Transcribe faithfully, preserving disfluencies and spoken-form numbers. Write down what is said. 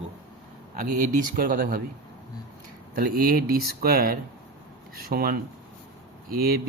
আগে A D square কথা ভাবি। তাহলে A D square সমান এ।